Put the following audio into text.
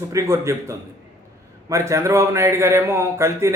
Supreme court చెబుతుంది. మరి చంద్రబాబు నాయుడు గారేమో కల్తీ.